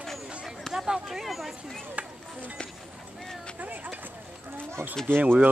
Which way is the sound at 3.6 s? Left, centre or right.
Right.